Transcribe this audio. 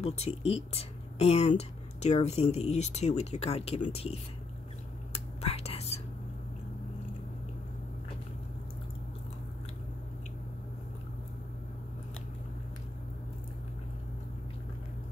To eat and do everything that you used to with your God-given teeth. Practice.